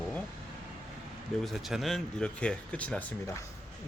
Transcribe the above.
내부 세차는 이렇게 끝이 났습니다.